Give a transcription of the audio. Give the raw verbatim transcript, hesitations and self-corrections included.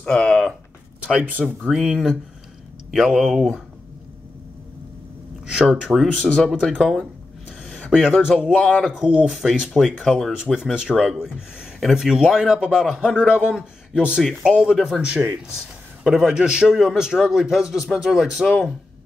Uh, types of green, yellow, chartreuse, is that what they call it? But yeah, there's a lot of cool faceplate colors with Mister Ugly. And if you line up about a hundred of them, you'll see all the different shades. But if I just show you a Mister Ugly Pez dispenser like so,